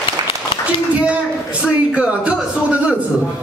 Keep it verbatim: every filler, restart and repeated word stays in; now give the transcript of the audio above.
今天是一个特殊的日子。